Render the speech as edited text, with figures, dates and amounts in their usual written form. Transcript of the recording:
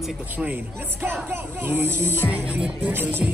Take a train. Let's go. Going to Trenton, New Jersey.